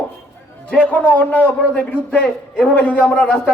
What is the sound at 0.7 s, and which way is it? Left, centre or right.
A man's voice, centre.